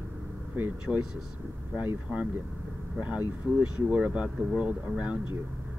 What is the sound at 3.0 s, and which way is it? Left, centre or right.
Speech, right.